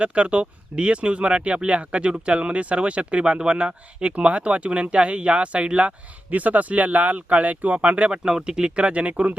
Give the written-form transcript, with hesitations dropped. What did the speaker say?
करतो DS news Marathi आपल्या हक्काच्या यूट्यूब चॅनलमध्ये. सर्व शेतकरी बांधवांना एक महत्त्वाची विनंती आहे, या साईडला दिसत असलेल्या लाल, काळ्या किंवा पांढऱ्या बटनावरती क्लिक करा, जेणेकरून.